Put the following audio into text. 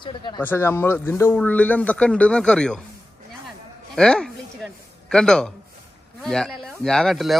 പക്ഷെ നമ്മൾ ഇതിന്റെ ഉള്ളിൽ എന്തൊക്കെ ഉണ്ട് എന്നൊക്കെ അറിയോ? കണ്ടോ? ഞാൻ കണ്ടില്ല.